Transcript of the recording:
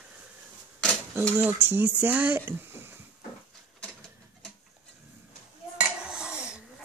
A little tea set.